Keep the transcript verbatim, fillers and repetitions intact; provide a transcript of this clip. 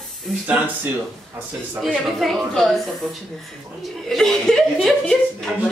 Stand still and see the salvation of the Yeah, we thank you Lord. For this opportunity. Today.